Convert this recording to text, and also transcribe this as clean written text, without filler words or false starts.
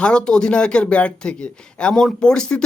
ভারত অধিনায়কের ব্যাট থেকে। এমন পরিস্থিতি।